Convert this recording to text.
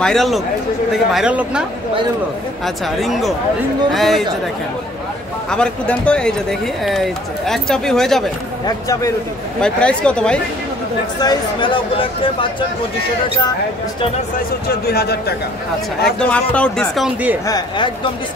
Viral লোক দেখি, viral লোক না? ভাইরাল লোক। আচ্ছা, রিঙ্গো। এই যে দেখেন, আবার একটু দেন তো, এই যে দেখি, এই যে এক চাপই হয়ে যাবে। এক চাপে রুটি। ভাই প্রাইস কত ভাই? বিগ সাইজ মেলা উপলক্ষে পাচ্ছেন 2500 টাকা, স্ট্যান্ডার্ড সাইজ হচ্ছে 2000 টাকা। আচ্ছা, একদম up out discount দিয়ে। হ্যাঁ, একদম।